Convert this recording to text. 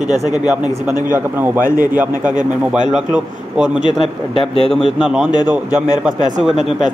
जैसे कि अभी आपने किसी बंदे को जाकर अपना मोबाइल दे दिया, आपने कहा कि मेरा मोबाइल रख लो और मुझे इतना डेब्ट दे दो, मुझे इतना लोन दे दो, जब मेरे पास पैसे हुए मैं तुम्हें पैसे।